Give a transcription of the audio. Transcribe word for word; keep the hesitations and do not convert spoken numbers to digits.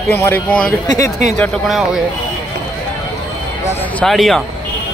हमारे फोन के तीन चार टुकड़े हो गए। साड़ियाँ।